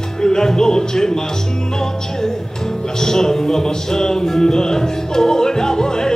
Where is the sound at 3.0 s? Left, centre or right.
Centre.